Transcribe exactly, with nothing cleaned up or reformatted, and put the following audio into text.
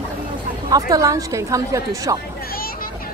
After lunch, can come here to shop.